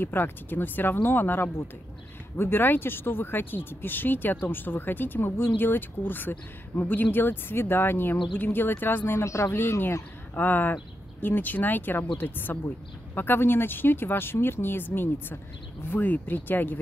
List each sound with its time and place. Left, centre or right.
0.0 s speech: left
9.6 s speech: left